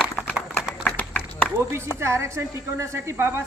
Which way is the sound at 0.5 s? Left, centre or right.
Centre.